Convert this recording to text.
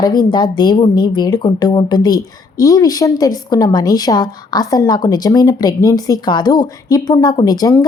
అరవింద దేవుణ్ణి వేడుకుంటూ ఉంటుంది. ఈ విషయం తెలుసుకున్న మనీషా, అసలు నాకు నిజమైన ప్రెగ్నెన్సీ కాదు, ఇప్పుడు నాకు నిజంగా.